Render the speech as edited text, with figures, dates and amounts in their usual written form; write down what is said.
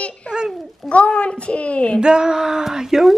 Гончик. Да, я.